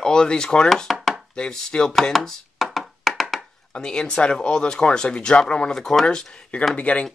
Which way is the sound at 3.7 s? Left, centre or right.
Centre.